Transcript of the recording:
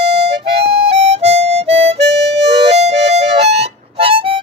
(no speech)